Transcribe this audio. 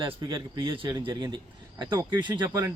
SP గారికి ఫిర్యాదు చేయడం జరిగింది. అయితే ఒక్క విషయం చెప్పాలంటే.